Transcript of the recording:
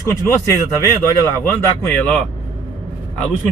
Continua acesa, tá vendo? Olha lá, vou andar com ela, ó. A luz